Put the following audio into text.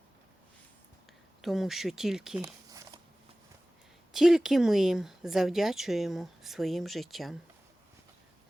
Тому що тільки ми їм завдячуємо своїм життям.